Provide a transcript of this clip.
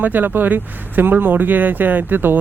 ചിലപ്പോൾ ഒരു simple modification ആയിട്ട്.